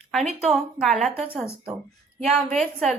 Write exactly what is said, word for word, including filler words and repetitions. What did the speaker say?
आणि तो गालातच हसतो. या वेळेत.